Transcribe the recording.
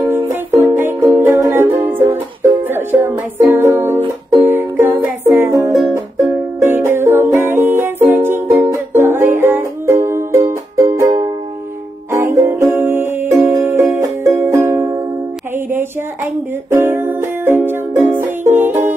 Giây phút ấy cũng lâu lắm rồi, dẫu cho mai sau có ra sao thì từ hôm nay em sẽ chính thức được gọi anh yêu. Hãy để cho anh được yêu, yêu em trong từng suy nghĩ.